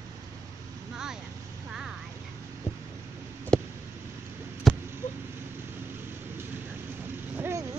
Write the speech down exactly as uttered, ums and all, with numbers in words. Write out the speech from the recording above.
Moja fal.